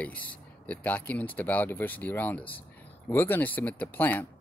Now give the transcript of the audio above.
That documents the biodiversity around us. We're going to submit the plant.